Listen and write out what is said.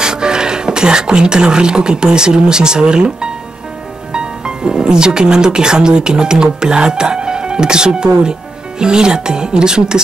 ¿Te das cuenta lo rico que puede ser uno sin saberlo? Y yo que me ando quejando de que no tengo plata, de que soy pobre. Y mírate, eres un tesoro.